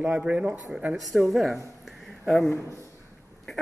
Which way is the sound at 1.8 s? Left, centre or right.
Centre.